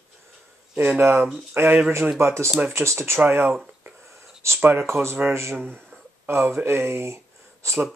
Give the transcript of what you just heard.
And I originally bought this knife just to try out Spyderco's version of a slip